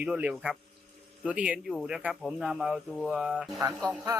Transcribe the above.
รวดเร็วครับ ตัวที่เห็นอยู่นะครับ ผมนำเอาตัวถังกรองผ้า